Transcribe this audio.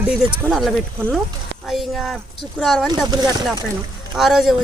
వడ్డీ తెచ్చుకొని అల్ల పెట్టుకున్నాం. అవి ఇంకా శుక్రవారం అని డబ్బులు కట్టలేకపోయాను. ఆ రోజే.